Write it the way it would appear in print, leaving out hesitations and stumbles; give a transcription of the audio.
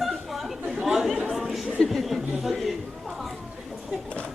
Hadi devam işimize. Hadi.